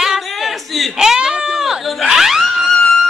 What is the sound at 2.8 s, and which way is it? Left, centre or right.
Music, centre.